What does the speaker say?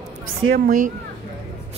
Все мы.